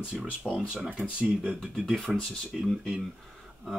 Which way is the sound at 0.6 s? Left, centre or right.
Centre.